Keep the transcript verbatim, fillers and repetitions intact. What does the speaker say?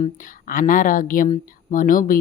అనారోగ్యం, మనోభీ.